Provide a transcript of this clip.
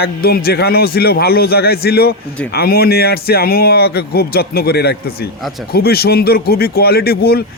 একদম যেখানেও ছিল ভালো জায়গায় ছিল, আমিও নিয়ে আসছি, আমিও ওকে খুব যত্ন করে রাখতেছি। আচ্ছা। খুবই সুন্দর, খুবই কোয়ালিটিফুল।